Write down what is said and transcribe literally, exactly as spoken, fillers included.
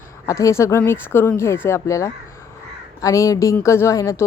आता हे सगळं मिक्स करून घ्यायचं आहे आपल्याला. आणि डिंक जो आहे ना तो.